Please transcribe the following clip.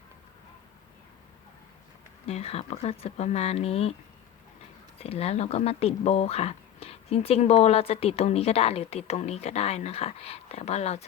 เนี่ยค่ะก็จะประมาณนี้ เสร็จแล้วเราก็มาติดโบค่ะ จริงๆโบเราจะติดตรงนี้ก็ได้หรือติดตรงนี้ก็ได้นะคะ แต่ว่าเราจะ